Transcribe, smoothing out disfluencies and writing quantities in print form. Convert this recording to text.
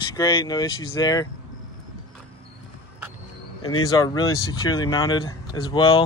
Great, no issues there. And these are really securely mounted as well.